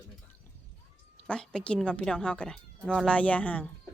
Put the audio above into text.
ไปกินก่อนพี่น้องเฮาก็ได้ เว้าหลายอย่าห่าง